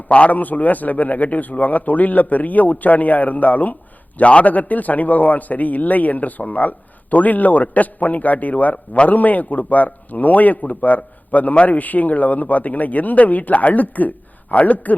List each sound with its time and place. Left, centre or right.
0.1 s a man's voice: left